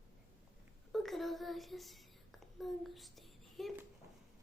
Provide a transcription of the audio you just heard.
Bakın arkadaşlar, size yakından göstereyim.